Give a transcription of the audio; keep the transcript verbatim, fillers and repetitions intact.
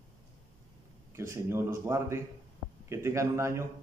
Que el Señor los guarde, que tengan un año.